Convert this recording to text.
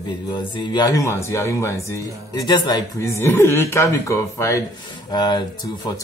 Bit because we are humans. We are humans. It's just like prison. We can't be confined for.